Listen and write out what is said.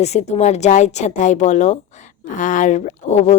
তোমার যা ইচ্ছা তাই বলো। আর ও।